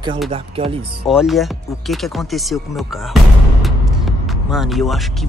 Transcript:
Qualquer lugar, porque olha isso. Olha o que que aconteceu com o meu carro. Mano, e eu acho que